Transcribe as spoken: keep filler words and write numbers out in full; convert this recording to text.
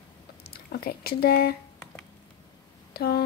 Ok, trzy D to.